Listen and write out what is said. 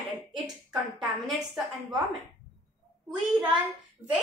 And it contaminates the environment. We run